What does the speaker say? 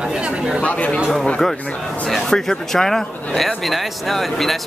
Oh, well, good. Yeah. Free trip to China? Yeah, it'd be nice. No, it'd be nice.